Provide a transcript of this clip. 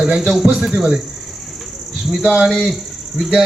यांच्या उपस्थितीमध्ये स्मिता आणि विद्या.